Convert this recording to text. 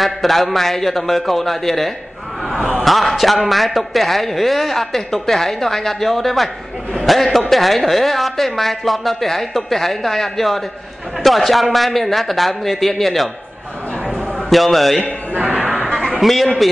ដដើមម៉ែយកទៅមើលកូនឲ្យទៀតទេ? អោះឆ្អឹងម៉ែទុកផ្ទះឯងហេអត់ទេទុកផ្ទះឯងទៅអញអត់យកទេវ៉ៃហេទុកផ្ទះឯងហេអត់ទេម៉ែធ្លាប់នៅផ្ទះឯងទុកផ្ទះឯងទៅអញអត់យកទេតោះឆ្អឹងម៉ែមានណាដដើមគ្នាទៀតញាតិញោមញោមអើយមានពី។